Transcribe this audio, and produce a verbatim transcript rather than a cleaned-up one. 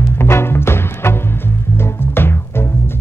(no speech)